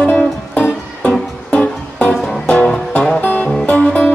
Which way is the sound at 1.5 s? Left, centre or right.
Left.